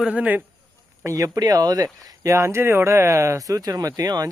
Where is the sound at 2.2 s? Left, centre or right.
Right.